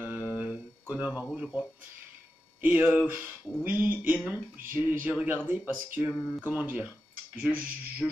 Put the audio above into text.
Konohamaru, je crois. Et oui et non, j'ai regardé parce que, comment dire, je